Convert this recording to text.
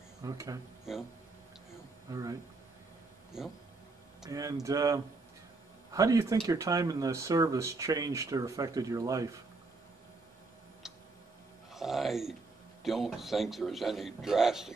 Okay. Yeah. All right. Yeah. And how do you think your time in the service changed or affected your life? I don't think there's any drastic